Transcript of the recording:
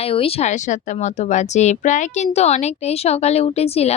ওই 7:30 মতো বাজে। প্রায় কিন্তু অনেকটাই সকালে উঠেছিলাম।